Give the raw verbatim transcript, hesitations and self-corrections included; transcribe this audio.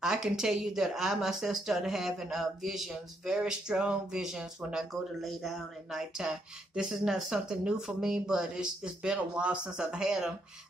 I can tell you that I myself started having uh, visions, very strong visions when I go to lay down at nighttime. This is not something new for me, but it's, it's been a while since I've had them.